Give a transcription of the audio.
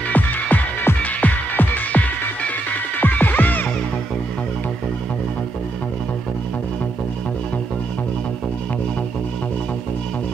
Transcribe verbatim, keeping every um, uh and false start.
(no speech)